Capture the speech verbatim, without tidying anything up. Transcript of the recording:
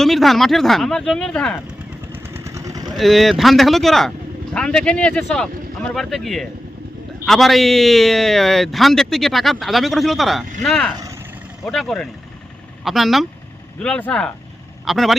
জমির ধান, মাঠের ধান? আমার জমির ধান। এ, ধান দেখালো কি ওরা? ধান দেখে নিয়েছে সব আমার বাড়িতে গিয়ে। আবার এই এ, ধান দেখতে গিয়ে টাকা দাবি করেছিল তারা? না, ওটা করেনি। আপনার নাম? দুলাল সাহা। আপনার বাড়ি?